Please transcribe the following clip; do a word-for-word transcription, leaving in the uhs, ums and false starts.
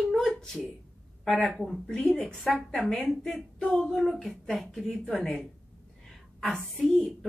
Y noche para cumplir exactamente todo lo que está escrito en él. Así.